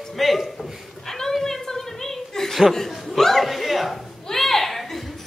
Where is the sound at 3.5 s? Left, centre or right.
Centre.